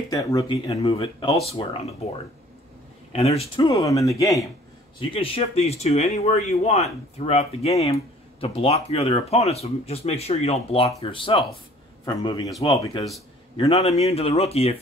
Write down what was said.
That rookie and move it elsewhere on the board. And there's two of them in the game. So you can shift these two anywhere you want throughout the game to block your other opponents. So just make sure you don't block yourself from moving as well, because you're not immune to the rookie. If